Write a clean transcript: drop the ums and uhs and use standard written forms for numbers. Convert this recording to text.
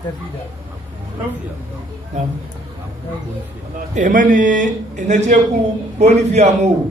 Emani ina ce ku boni fiya mo.